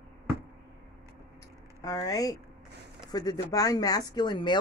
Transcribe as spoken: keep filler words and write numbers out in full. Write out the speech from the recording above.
All right. For the divine masculine male.